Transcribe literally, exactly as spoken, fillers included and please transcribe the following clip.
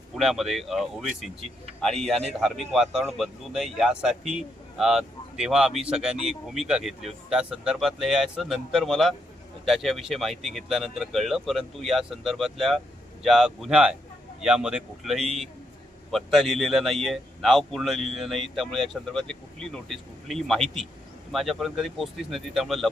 पुण्यामध्ये अ, ओवेसींची आणि याने धार्मिक वातावरण बदलू नये यासाठी अ, तेव्हा आम्ही सगळ्यांनी एक भूमिका घेतली होती. त्या संदर्भातलं हे असं नंतर मला त्याच्याविषयी माहिती घेतल्यानंतर कळलं, परंतु या संदर्भातल्या ज्या गुन्हा आहे यामध्ये कुठलंही पत्ता लिहिलेला नाही आहे, नाव पूर्ण लिहिलेलं नाही, त्यामुळे या संदर्भातली कुठली नोटीस, कुठलीही माहिती माझ्यापर्यंत कधी पोचलीच नाही. त्यामुळे.